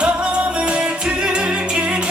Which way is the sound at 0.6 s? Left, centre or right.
Centre.